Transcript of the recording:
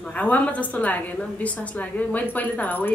हावामा जस्तो लागेन, विश्वास लाग्यो। मैले पहिले त हावै।